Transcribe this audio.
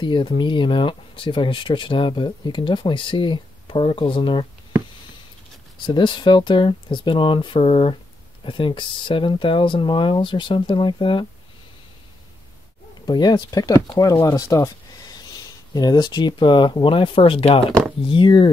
The medium out, see if I can stretch it out, but you can definitely see particles in there. So this filter has been on for, I think, 7,000 miles or something like that. But yeah, it's picked up quite a lot of stuff. You know, this Jeep, when I first got it,